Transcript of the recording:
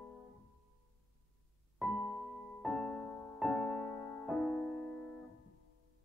(no speech)